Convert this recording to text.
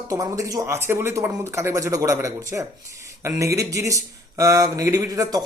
তোমার মধ্যে কিছু আছে বলেই তোমার মধ্যে কানের কাছে ওটা ঘোরাফেরা করছে। হ্যাঁ, আর নেগেটিভ জিনিস, নেগেটিভিটিটা তখন।